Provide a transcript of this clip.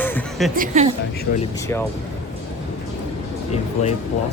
Ben şöyle bir şey aldım. Inflate Plus.